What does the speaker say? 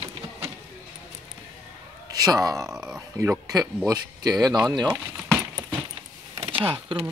자, 이렇게 멋있게 나왔네요. 자, 그러면.